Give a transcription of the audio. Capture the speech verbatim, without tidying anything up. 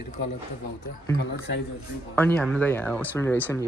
Colour त पाउँछ, colour साइजहरू पनि पाउँछ। अनि हाम्रो त यहाँ उस पनि रहेछ नि।